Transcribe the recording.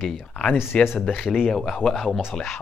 عن السياسة الداخلية وأهوائها ومصالحها.